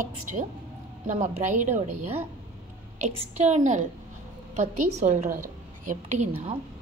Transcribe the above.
Next நம்ம பிரைடோடைய external பற்றி சொல்கிறாரு. எப்படின்னா,